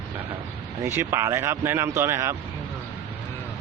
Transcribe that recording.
นะครับ อันนี้ชื่อป่าอะไรครับ แนะนำตัวหน่อยครับ